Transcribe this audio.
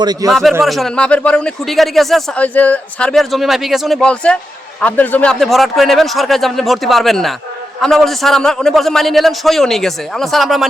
মাপের পরে শোনেন, মাপের পরে উনি খুঁটি গাড়ি গেছে, ওই যে সার্ভেয়ার জমি মাপি গেছে, উনি বলছে আপনার জমি আপনি ভরাট করে নেবেন, সরকারি জমি আপনি ভর্তি পারবেন না। আমরা বলছি স্যার আমরা, উনি বলছে মানিয়ে নিলেন, সইও নিয়ে গেছে। আমরা স্যার আমরা।